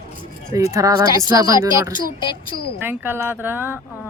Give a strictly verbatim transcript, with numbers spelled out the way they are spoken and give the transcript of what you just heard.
ಈ ಥರ ಅದ. ಬಿಸ್ಲಾಗ ಬಂದ್ವಿ ನೋಡ್ರಿ. ಸಾಯಂಕಾಲ ಆದ್ರ.